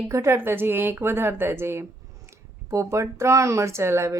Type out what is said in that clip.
એક ઘટાડતા જઈએ, એક વધારતા જઈએ. પોપટ ત્રણ મરચાં લાવે.